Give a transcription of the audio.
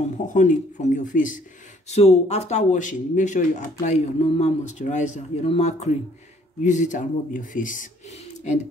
Honey from your face. So after washing, make sure you apply your normal moisturizer, your normal cream. Use it and rub your face. And